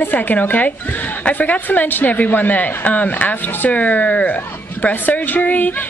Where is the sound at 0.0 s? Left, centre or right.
Left.